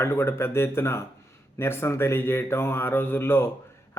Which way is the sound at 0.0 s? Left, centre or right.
Left.